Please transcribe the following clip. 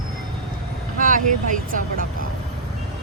हा आहे भाईचा वडापाव.